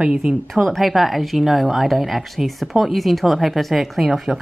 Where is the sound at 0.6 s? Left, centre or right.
Centre.